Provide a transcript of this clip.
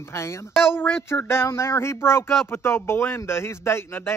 pan. Old Richard down there, he broke up with old Belinda. He's dating a damn